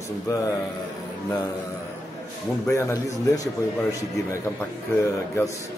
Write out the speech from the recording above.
Mund të bëj analizë ndeshje, po jo parashikime. Kam pak gaz.